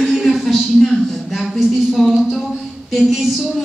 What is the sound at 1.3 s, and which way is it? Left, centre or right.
A woman's voice, centre.